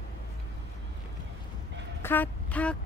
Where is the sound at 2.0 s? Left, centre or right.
Centre.